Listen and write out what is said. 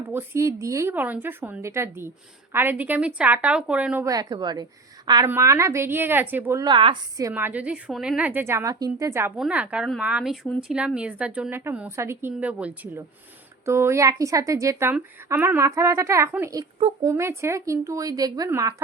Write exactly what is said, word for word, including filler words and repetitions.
বসিয়ে দিয়েই বরঞ্চ সন্ধেটা দিই। আর এদিকে আমি চাটাও করে নেবো একেবারে। আর মা না বেরিয়ে গেছে, বললো আসছে। মা যদি শোনে না যে জামা কিনতে যাব না, কারণ মা আমি শুনছিলাম মেজদার জন্য একটা মশারি কিনবে বলছিল, তো ওই একই সাথে যেতাম। আমার মাথা ব্যথাটা এখন একটু কমেছে, কিন্তু ওই দেখবেন মাথা।